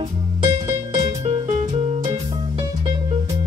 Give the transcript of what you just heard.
(no speech)